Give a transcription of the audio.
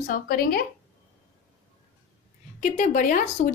सर्व करेंगे। कितने बढ़िया सूजी।